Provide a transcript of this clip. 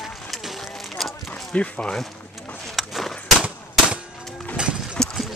You're fine.